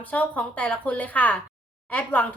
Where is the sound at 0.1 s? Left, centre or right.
Left.